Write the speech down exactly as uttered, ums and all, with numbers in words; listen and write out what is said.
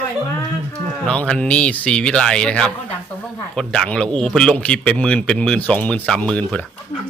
น้องฮันนี่ศรีวิไลนะครับ คนดังตรงลงไทย คนดังแล้วโอ้เพิ่นลงคลิปเป็นหมื่นเป็นหมื่นสองหมื่นสามหมื่นพุ่นอ่ะ